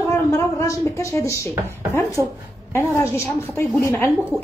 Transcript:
المرأة والراجل ما كاش هذا الشيء، فهمتوا؟ أنا راجلي شحال من خطره يقول لي نعلمك.